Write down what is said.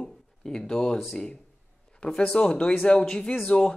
2012. Professor, 2 é o divisor.